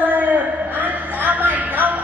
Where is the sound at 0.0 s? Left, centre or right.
Right.